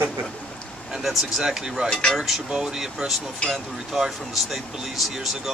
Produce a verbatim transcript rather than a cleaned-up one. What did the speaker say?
And that's exactly right. Eric Chaboty, a personal friend who retired from the state police years ago.